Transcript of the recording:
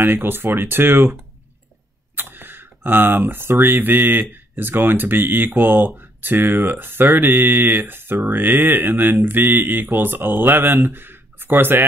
Equals 42. 3v is going to be equal to 33, and then v equals 11. Of course, they